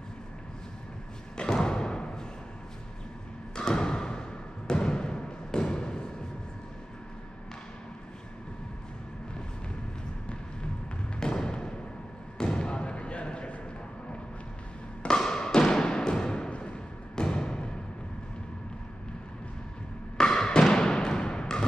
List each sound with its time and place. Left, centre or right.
1.3 s music: centre
3.5 s a sound: centre
11.1 s thump: centre
12.4 s basketball bounce: left
15.0 s thump: centre
17.1 s music: left
20.2 s music: centre